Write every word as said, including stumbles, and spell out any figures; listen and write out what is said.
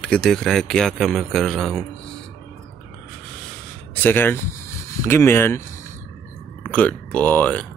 के देख रहा है क्या क्या मैं कर रहा हूँ। Second, give me hand, good boy.